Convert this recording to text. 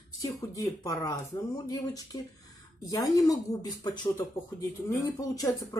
Все худеют по-разному, девочки. Я не могу без подсчетов похудеть. У меня не получается.